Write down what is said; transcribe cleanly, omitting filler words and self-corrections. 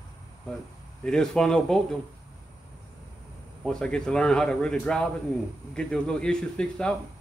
But it is fun little boat though. Once I get to learn how to really drive it and get those little issues fixed out,